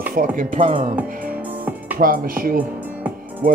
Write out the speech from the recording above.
Fucking perm. Promise you.